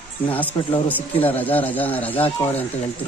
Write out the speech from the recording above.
ಇನ್ನು ಹಾಸ್ಪಿಟ್ಲ್ ಅವರು ಸಿಕ್ಕಿಲ್ಲ, ರಜಾ ರಜಾ ರಜಾ ಹಾಕೋರೆ ಅಂತ ಹೇಳ್ತಿರು.